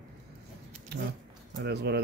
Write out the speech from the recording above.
Well, that is what it